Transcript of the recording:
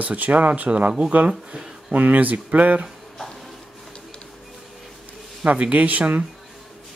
Socială, cel de la Google, un music player, navigation.